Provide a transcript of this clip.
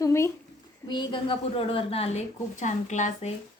तुम्ही? मी गंगापूर रोडवरनं आले. खूप छान क्लास आहे.